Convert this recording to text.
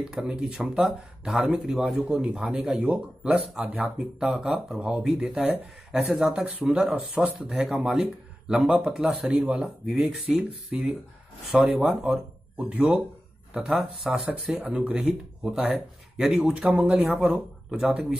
करने की क्षमता, धार्मिक रिवाजों को निभाने का योग प्लस आध्यात्मिकता का प्रभाव भी देता है। ऐसे जातक सुंदर और स्वस्थ देह का मालिक, लंबा पतला शरीर वाला, विवेकशील, शौर्यवान और उद्योग तथा शासक से अनुग्रहित होता है। यदि उच्च का मंगल यहाँ पर हो तो जातक।